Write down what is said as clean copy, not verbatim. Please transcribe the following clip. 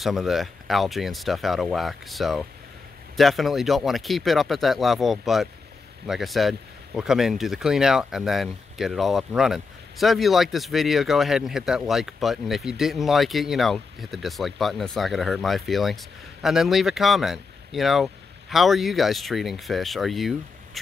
Some of the algae and stuff out of whack. So definitely don't want to keep it up at that level, but like I said, we'll come in and do the clean out and then get it all up and running. So if you like this video, go ahead and hit that like button. If you didn't like it, you know, hit the dislike button. It's not going to hurt my feelings. And then leave a comment. You know, how are you guys treating fish? Are you